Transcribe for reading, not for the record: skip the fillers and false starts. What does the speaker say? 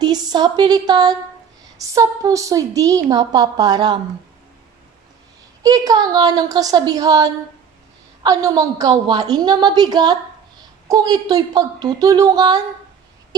Di sapilitan, sa puso'y di mapaparam. Ika nga ng kasabihan, anumang gawain na mabigat, kung ito'y pagtutulungan,